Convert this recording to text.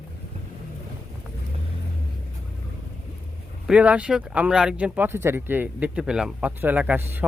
প্রিয় দর্শক, আমরা আরেকজন পথচারীকে দেখতে পেলাম অত্র এলাকার।